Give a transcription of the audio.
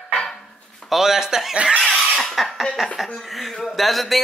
Oh, that's the thing.